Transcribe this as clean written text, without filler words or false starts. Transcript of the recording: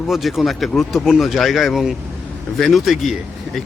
যে কোনো একটা গুরুত্বপূর্ণ জায়গা এবং ভেন্যুতে গিয়ে এই।